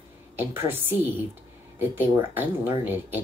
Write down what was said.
and perceived that they were unlearned in